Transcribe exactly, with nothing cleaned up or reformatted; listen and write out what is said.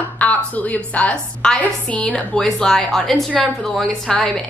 Absolutely obsessed. I have seen Boys Lie on Instagram for the longest time.